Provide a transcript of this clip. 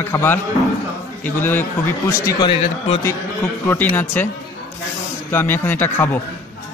খাবার, এগুলো খুবই পুষ্টিকর, এটাতে খুব প্রোটিন আছে। তো আমি এখন এটা খাবো।